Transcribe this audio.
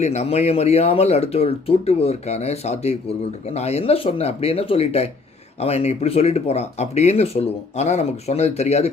நம்மையும் அறியாமல் அடுத்தவர்கள் தூற்றுவதற்கான சாத்தியக்கூறுகள் இருக்கும். நான் என்ன சொன்னேன், அப்படி என்ன சொல்லிட்டேன், அவன் என்னை இப்படி சொல்லிட்டு போகிறான் அப்படின்னு சொல்லுவோம். ஆனால் நமக்கு சொன்னது தெரியாது.